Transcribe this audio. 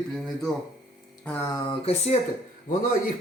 До касети, воно їх.